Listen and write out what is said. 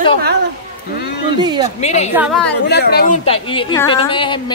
Nada. Un día. Mire, una pregunta y que no me dejen.